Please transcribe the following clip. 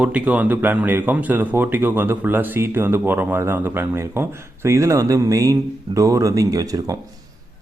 Portico வந்து plan பண்ணியிருக்கோம். So இந்த போர்ட்டிகோக்கு வந்து ஃபுல்லாக சீட்டு வந்து போடுற மாதிரி தான் வந்து பிளான் பண்ணியிருக்கோம். ஸோ இதில் வந்து மெயின் டோர் வந்து இங்கே வச்சுருக்கோம்.